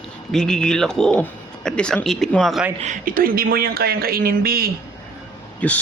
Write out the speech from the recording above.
Gigigil ako. At least ang itik makakain. Ito hindi mo yan kayang kainin, B. Diyos.